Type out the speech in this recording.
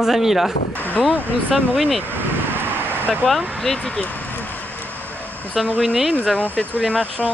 Amis là. Bon, nous sommes ruinés. T'as quoi? J'ai les tickets. Nous sommes ruinés, nous avons fait tous les marchands.